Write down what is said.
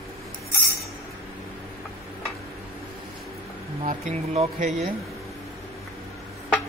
Marking block है ये।